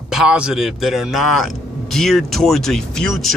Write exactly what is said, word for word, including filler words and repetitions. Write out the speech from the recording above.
positive, that are not geared towards a future.